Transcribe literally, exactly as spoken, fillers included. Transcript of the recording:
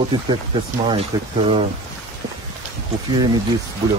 Tek pesë Maj, tek kufiri midis.